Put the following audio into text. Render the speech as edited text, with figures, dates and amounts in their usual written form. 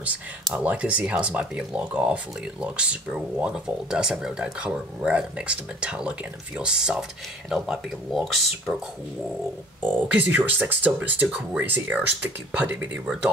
I like to see how this might be look awfully, look super wonderful. Does have that color red mixed metallic and feels soft, and it might be look super cool. Okay, so here next up is the crazy air sticky putty mini.